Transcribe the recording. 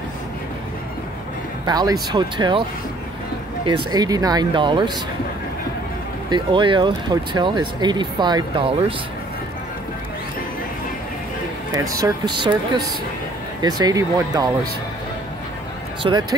Bally's Hotel is $89. The Oyo Hotel is $85. And Circus Circus is $81. So that takes